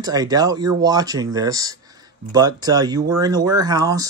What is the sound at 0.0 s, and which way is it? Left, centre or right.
Speech, centre.